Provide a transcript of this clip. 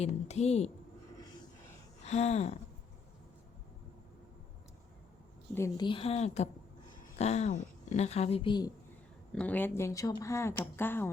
นที่ 5 เด่นที่ 5 กับ 9 นะคะพี่ๆ น้องแอดยังชอบ 5 กับ 9